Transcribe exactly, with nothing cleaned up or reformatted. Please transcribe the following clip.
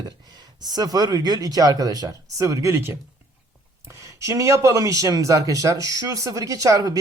sıfır virgül iki arkadaşlar. sıfır virgül iki. Şimdi yapalım işlemimizi arkadaşlar. Şu sıfır virgül iki çarpı bir.